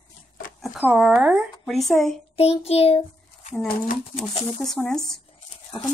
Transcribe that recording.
A car. What do you say? Thank you. And then we'll see what this one is. Open.